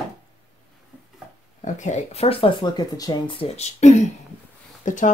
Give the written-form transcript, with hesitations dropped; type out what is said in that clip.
Okay, first let's look at the chain stitch. The top